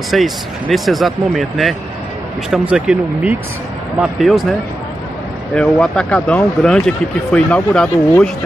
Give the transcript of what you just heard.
Vocês, nesse exato momento, né? Estamos aqui no Mix Mateus, né? É o atacadão grande aqui que foi inaugurado hoje.